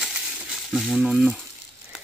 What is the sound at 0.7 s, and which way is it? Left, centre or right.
Speech, centre.